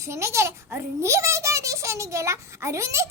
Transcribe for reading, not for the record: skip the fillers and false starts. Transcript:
दिशेने गेले. अरुणही वेगळ्या दिशेने गेला. अरुणने.